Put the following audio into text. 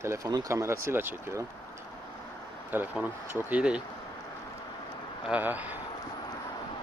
Telefonun kamerasıyla çekiyorum. Telefonum çok iyi değil.